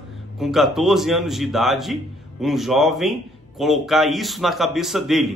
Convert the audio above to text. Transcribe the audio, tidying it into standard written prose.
Com 14 anos de idade, um jovem colocar isso na cabeça dele.